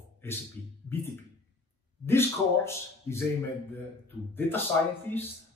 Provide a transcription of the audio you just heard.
SAP BTP. This course is aimed to data scientists,